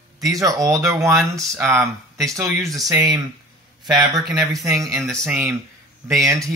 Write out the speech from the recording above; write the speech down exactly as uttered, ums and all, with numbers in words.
These are older ones. Um, they still use the same fabric and everything and the same band here.